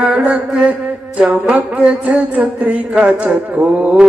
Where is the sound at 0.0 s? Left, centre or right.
Centre.